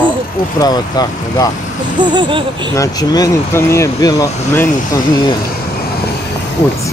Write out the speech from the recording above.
Upravo tako, da. Znači, meni to nije bilo, meni to nije u